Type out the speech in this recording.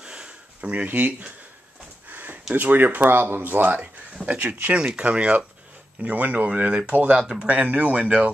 From your heat. This is where your problems lie. That's your chimney coming up in your window over there. They pulled out the brand new window.